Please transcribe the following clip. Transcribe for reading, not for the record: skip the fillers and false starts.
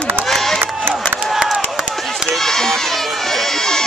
He stayed in the pocket, he wasn't hit.